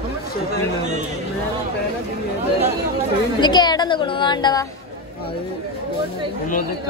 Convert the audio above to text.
ഇത് കേടന്ന് ഗുണ വേണ്ടവാ.